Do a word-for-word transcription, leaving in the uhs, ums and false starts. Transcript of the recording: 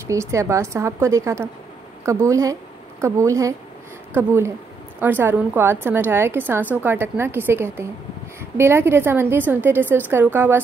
पीठ से अब्बास साहब को देखा था। कबूल है, कबूल है, कबूल है। और ज़ारून को आज समझ आया कि सांसों का अटकना किसे कहते हैं। बेला की रजामंदी सुनते जैसे उसका रुका हुआ।